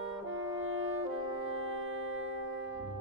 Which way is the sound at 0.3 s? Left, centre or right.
Right.